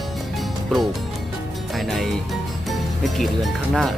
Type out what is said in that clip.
ปลูก ภายใน ไม่กี่เดือนข้างหน้า